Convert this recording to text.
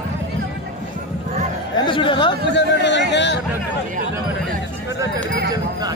எந்த ஸ்டூடியோ?